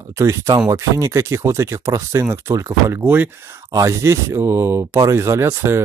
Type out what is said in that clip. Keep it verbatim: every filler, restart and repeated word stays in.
То есть там вообще никаких вот этих простынок, только фольгой. А здесь э, пароизоляция.